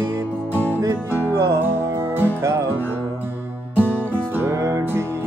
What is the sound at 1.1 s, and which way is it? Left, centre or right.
Music, right.